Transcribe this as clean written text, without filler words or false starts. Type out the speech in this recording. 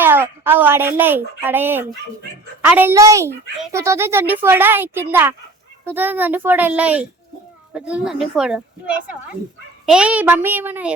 ఆడ వెళ్ళాయి, ఆడ ఆడ వెళ్ళోయ్. 2024 కింద 2024 వెళ్ళోయ్, 2024. ఏ మమ్మీ ఏమన్నా.